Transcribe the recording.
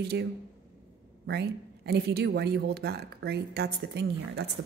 You do, right? And if you do, why do you hold back, right? That's the thing here. That's the